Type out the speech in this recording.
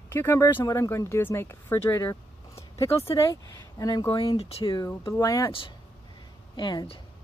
Cucumbers, and what I'm going to do is make refrigerator pickles today, and I'm going to blanch and